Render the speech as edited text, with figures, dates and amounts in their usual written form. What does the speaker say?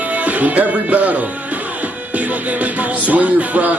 In every battle, swing your frock.